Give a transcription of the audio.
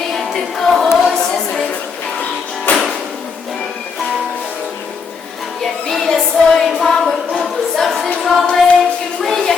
Ти когось із них. Я біля своєї мами буду завжди маленьким. І як